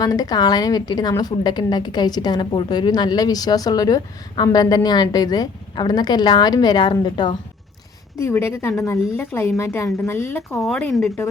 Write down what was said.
വന്നിട്ട് കാളേനെ വെട്ടിയിട്ട് നമ്മൾ ഫുഡൊക്കെ ഉണ്ടാക്കി കഴിച്ചിട്ട് അങ്ങനെ പോയിട്ട് ഒരു നല്ല വിശ്വാസമുള്ളൊരു അമ്പലം തന്നെയാണ് കേട്ടോ ഇത്. അവിടെ നിന്നൊക്കെ എല്ലാവരും വരാറുണ്ട് കേട്ടോ. ഇത് ഇവിടെയൊക്കെ കണ്ട നല്ല ക്ലൈമാറ്റാണ് കേട്ടോ. നല്ല കോടയുണ്ട് കേട്ടോ.